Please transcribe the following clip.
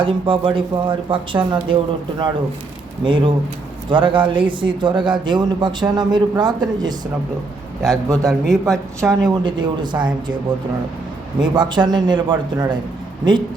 బాధింపబడి వారి పక్షాన దేవుడు ఉంటున్నాడు. మీరు త్వరగా లేచి త్వరగా దేవుని పక్షాన మీరు ప్రార్థన చేస్తున్నప్పుడు ఈ అద్భుతాలు మీ పక్షాన్ని ఉండి దేవుడు సహాయం చేయబోతున్నాడు. మీ పక్షాన్ని నిలబడుతున్నాడు ఆయన.